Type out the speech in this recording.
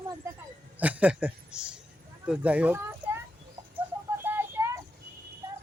তো যাই হোক।